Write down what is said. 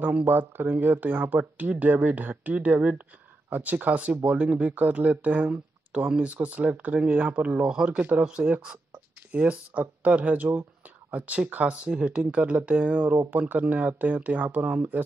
हम बात करेंगे तो यहाँ पर टी डेविड है। टी डेविड अच्छी खासी बॉलिंग भी कर लेते हैं, तो हम इसको सेलेक्ट करेंगे। यहाँ पर लाहौर की तरफ से एक एस अख्तर है जो अच्छी खासी हिटिंग कर लेते हैं और ओपन करने आते हैं, तो यहाँ पर हम एस।